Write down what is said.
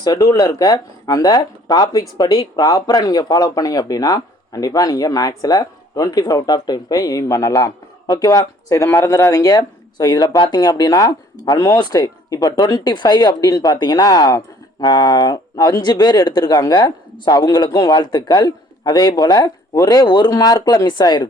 ஷெடியூலில் இருக்க அந்த டாபிக்ஸ் படி ப்ராப்பராக நீங்கள் ஃபாலோ பண்ணீங்க அப்படின்னா கண்டிப்பாக நீங்கள் மேக்ஸில் 25 out of 25 aim பண்ணலாம். ஓகேவா? ஸோ இதை மறந்துடாதீங்க. ஸோ இதில் பார்த்தீங்க அப்படின்னா ஆல்மோஸ்ட் இப்போ 25 அப்படின்னு பார்த்தீங்கன்னா அஞ்சு பேர் எடுத்திருக்காங்க. ஸோ அவங்களுக்கும் வாழ்த்துக்கள். அதே போல் ஒரே ஒரு மார்க்கில் மிஸ் ஆகிருக்கு.